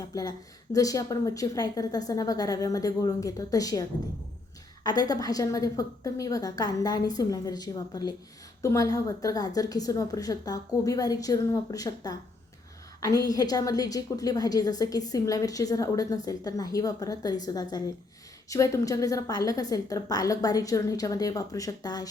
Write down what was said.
आपल्याला, जशी आपण मच्छी फ्राय करत असताना बघा रव्यामध्ये घोळून घेतो तशी अगदी. आता इथं भाज्यांमध्ये फक्त मी बघा कांदा आणि सिमला मिरची वापरले. तुम्हाला हवं तर गाजर खिसून वापरू शकता, कोबी बारीक चिरून वापरू शकता. आणि ह्याच्यामधली जी कुठली भाजी जसं की सिमला मिरची जर आवडत नसेल तर नाही वापरा तरीसुद्धा चालेल. शिवाय तुमच्याकडे जर पालक असेल तर पालक बारीक चिरून ह्याच्यामध्ये वापरू शकता.